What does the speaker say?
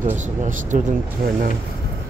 There's a lot of students right now.